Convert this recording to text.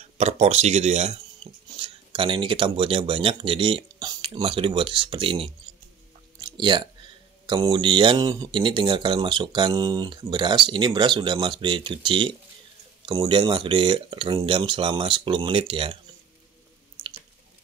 Per porsi gitu ya. Karena ini kita buatnya banyak, jadi Mas Bre buat seperti ini. Ya, kemudian ini tinggal kalian masukkan beras. Ini beras sudah Mas Bre cuci, kemudian Mas Bre rendam selama 10 menit ya.